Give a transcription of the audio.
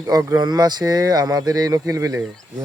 অগ্রহণ মাসে আমাদের এই নকিল বিলে।